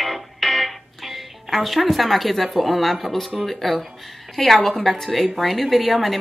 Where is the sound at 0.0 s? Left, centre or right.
Centre.